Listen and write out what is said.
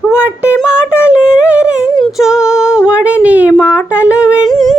వట్టి మాటలిరించు వడిని మాటలు.